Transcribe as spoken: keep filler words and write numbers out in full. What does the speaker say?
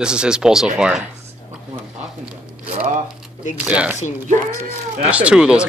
This is his pull so far. What I'm talking about. The exact Yeah. same boxes. There's two of those.